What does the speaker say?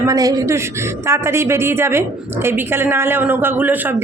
মানে একটু তাড়াতাড়ি বেরিয়ে যাবে এই বিকালে, না হলে নৌকাগুলো সব।